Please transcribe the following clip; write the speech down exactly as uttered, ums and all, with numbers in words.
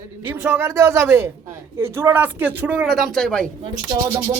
ডিম সহকারে দেওয়া যাবে। হ্যাঁ। এই জোড়াটা আজকে ছোটো করে দাম চাই ভাই। বাড়ির চাওয়া দাম।